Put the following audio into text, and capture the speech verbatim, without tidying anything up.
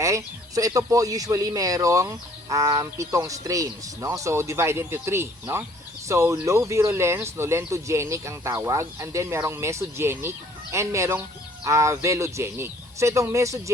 Okay? So ito po usually merong um, pitong strains, no? So divided into three, no? So low virulence, no, lentogenic ang tawag, and then merong mesogenic and merong uh, velogenic. So itong mesogenic